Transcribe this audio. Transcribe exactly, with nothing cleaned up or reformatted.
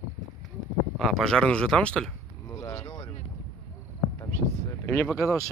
А, пожарный уже там, что ли? Ну да. Там сейчас это... И мне показалось, что